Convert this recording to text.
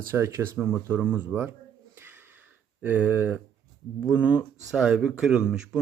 Çay kesme motorumuz var. Bunu sahibi kırılmış.